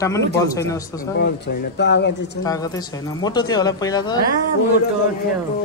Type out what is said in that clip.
पनि बल छैन जस्तो छ। बल छैन, तागतै छैन। तागतै छैन। मोटो थियो होला पहिला त। मोटो थियो।